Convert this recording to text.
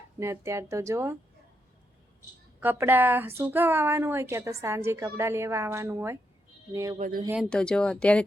ને અત્યારે તો જો કપડાં સુકાવા આવવાનું હોય કે તો સાંજે કપડાં લેવા આવવાનું હોય ને એવું બધું હે ને. તો જો અત્યારે.